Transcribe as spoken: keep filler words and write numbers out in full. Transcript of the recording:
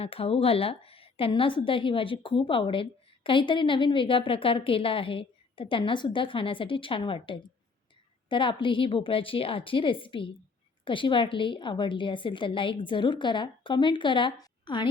खाऊ घाला, त्यांनासुद्धा ही भाजी खूप आवडेल. काहीतरी नवीन वेगळा प्रकार केला आहे तर त्यांनासुद्धा खाण्यासाठी छान वाटेल. तर आपली ही भोपळ्याची आजची रेसिपी कशी वाटली, आवडली असेल तर लाईक जरूर करा, कमेंट करा आणि.